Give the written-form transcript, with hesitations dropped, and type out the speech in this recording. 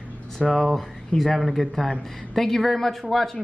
So he's having a good time. Thank you very much for watching.